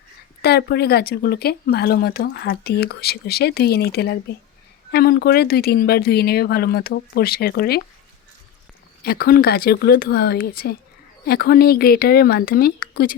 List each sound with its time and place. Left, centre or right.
0.4 s speech: left
9.0 s speech: left